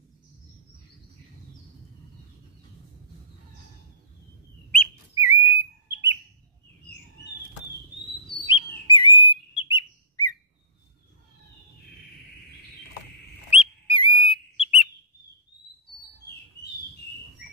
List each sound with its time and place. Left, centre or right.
5.2 s bird: centre
8.5 s bird: centre
13.5 s bird: left